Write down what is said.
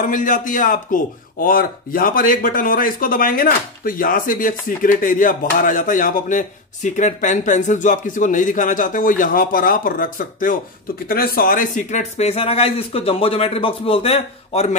मिल जाती है आपको। और यहां पर एक बटन हो रहा है, इसको दबाएंगे ना तो यहां से भी एक सीक्रेट एरिया बाहर आ जाता है। यहां पर अपने secret pen pencil जो आप किसी को नहीं दिखाना चाहते वो यहां पर आप रख सकते हो। तो कितने सारे सीक्रेट स्पेस है ना गाइस, इसको jumbo geometry box भी बोलते हैं। और